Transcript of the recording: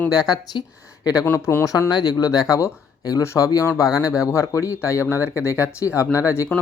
দেখাচ্ছি। এটা কোনো প্রমোশন নয় যেগুলো দেখাবো, এগুলো সবই আমার বাগানে ব্যবহার করি, তাই আপনাদেরকে দেখাচ্ছি। আপনারা যে কোনো